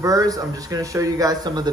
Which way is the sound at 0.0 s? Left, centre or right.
Centre.